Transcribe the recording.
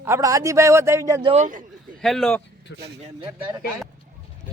આપણા આદિભાઈ હોત આવી ગયા, જવો. હેલો.